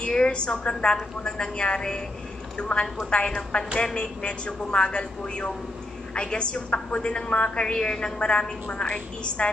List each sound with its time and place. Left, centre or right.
0.0 s a woman's voice: left